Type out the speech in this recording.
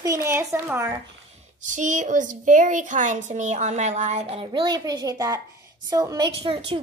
Queen ASMR. She was very kind to me on my live, and I really appreciate that. So make sure to